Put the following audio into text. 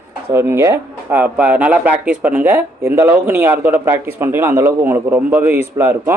So நீங்கள் நல்லா practice பண்ணுங்கள். எந்த அளவுக்கு நீங்கள் ஆர்வத்தோட ப்ராக்டிஸ் பண்ணுறீங்களோ அந்த அளவுக்கு உங்களுக்கு ரொம்பவே யூஸ்ஃபுல்லாக இருக்கும்.